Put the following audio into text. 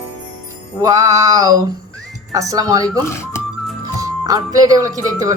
Wow, আসসালামু আলাইকুম। আমার প্লেট এগুলো কি দেখতে পাচ্ছেন?